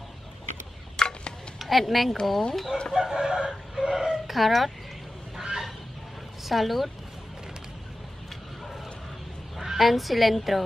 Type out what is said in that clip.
Add mango, carrot, shallot, and cilantro.